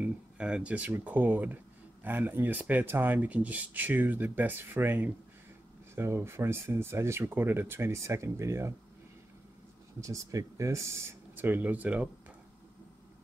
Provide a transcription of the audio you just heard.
Just record, and in your spare time you can just choose the best frame. So for instance, I just recorded a 20-second video. Just pick this so it loads it up.